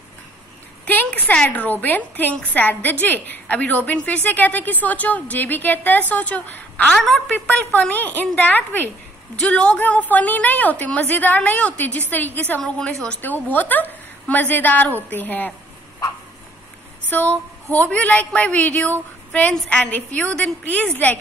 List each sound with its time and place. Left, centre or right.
0.8 s a sound: left
1.5 s a woman's voice: left
6.9 s a woman's voice: centre
7.3 s a woman's voice: left
17.1 s a woman's voice: left
19.5 s a woman's voice: centre
19.9 s a woman's voice: left